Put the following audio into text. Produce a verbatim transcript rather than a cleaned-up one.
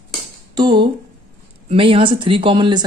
तो मैं यहाँ से थ्री कॉमन ले सकता।